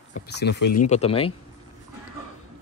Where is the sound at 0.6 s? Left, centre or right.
Left.